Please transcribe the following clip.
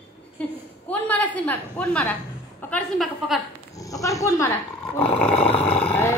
कौन मारा सिम्बा को? कौन मारा? पकड़ सिम्बा को, पकड़ पकड़, कौन मारा?